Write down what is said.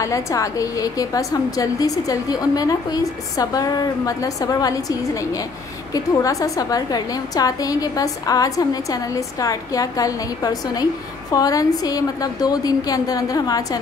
लालच आ गई है कि बस हम जल्दी से जल्दी, उनमें ना कोई सब्र, मतलब सब्र वाली चीज़ नहीं है कि थोड़ा सा सब्र कर लें। चाहते हैं कि बस आज हमने चैनल स्टार्ट किया, कल नहीं परसों नहीं, फ़ौरन से मतलब 2 दिन के अंदर अंदर हमारा चैनल।